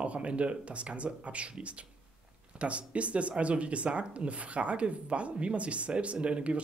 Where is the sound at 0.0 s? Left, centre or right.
Right.